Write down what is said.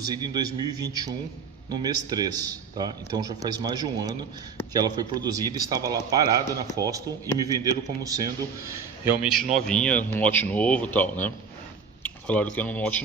Produzida em 2021, no mês 3, tá? Então já faz mais de um ano que ela foi produzida, estava lá parada na Foston e me venderam como sendo realmente novinha, um lote novo e tal, né? Falaram que era um lote